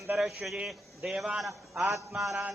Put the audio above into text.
దర్శయే దేవాన్ ఆత్మానాం.